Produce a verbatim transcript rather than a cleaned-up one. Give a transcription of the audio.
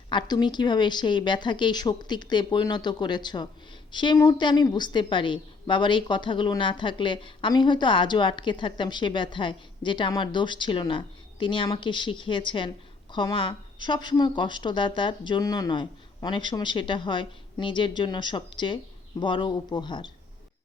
আর তুমি কিভাবে সেই ব্যথাকেই শক্তিতে পরিণত করেছ। সেই মুহূর্তে আমি বুঝতে পারি, বাবার এই কথাগুলো না থাকলে আমি হয়তো আজও আটকে থাকতাম সে ব্যথায়, যেটা আমার দোষ ছিল না। তিনি আমাকে শিখিয়েছেন, ক্ষমা সবসময় কষ্টদাতার জন্য নয়, অনেক সময় সেটা হয় নিজের জন্য সবচেয়ে বড় উপহার।